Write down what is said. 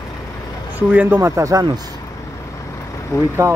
Subiendo Matasanos, ubicado.